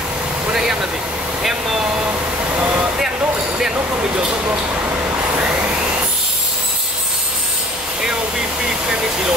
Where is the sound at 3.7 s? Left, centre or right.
Right.